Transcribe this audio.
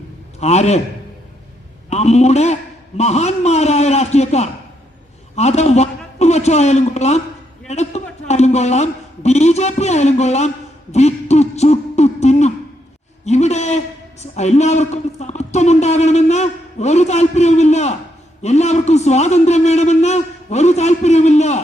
ആര്? നമ്മുടെ മഹാന്മാരായ രാഷ്ട്രീയക്കാർ. അത് വലതുപക്ഷമായാലും കൊള്ളാം, ഇടതുപക്ഷമായാലും കൊള്ളാം, BJP ആയാലും കൊള്ളാം, വിറ്റു ചുട്ടു തിന്നും. ഇവിടെ എല്ലാവർക്കും സമത്വമുണ്ടാകണമെന്ന് ഒരു താല്പര്യവുമില്ല. എല്ലാവർക്കും സ്വാതന്ത്ര്യം വേണമെന്ന് ഒരു താല്പര്യവുമില്ല.